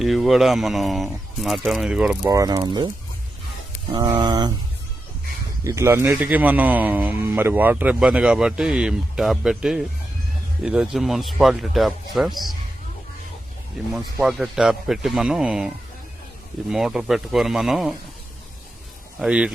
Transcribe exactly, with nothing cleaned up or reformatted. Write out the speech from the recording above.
ఇవి కూడా మనం నాటాము. ఇది కూడా బాగానే ఉంది. ఆ, ఇట్లా అన్నిటికీ మనం మరి వాటర్ ఇబ్బంది కాబట్టి ఈ ట్యాప్ పెట్టి, ఇది వచ్చి municipality tap friends. ఈ మున్సిపాలిటీ ట్యాప్ పెట్టి మనం ఈ మోటార్ పెట్టుకొని మనం.